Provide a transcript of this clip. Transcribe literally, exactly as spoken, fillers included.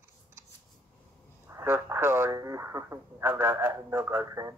So sorry, I'm not, I have no girlfriend.